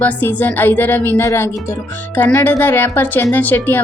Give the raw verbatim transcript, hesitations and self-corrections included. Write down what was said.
Boss season ಐದರ winner ಆಗಿದ್ದರು. ಕನ್ನಡದ ರ್ಯಾಪರ್ ಚಂದನ್ ಶೆಟ್ಟಿ.